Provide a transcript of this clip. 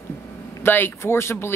Like, forcibly.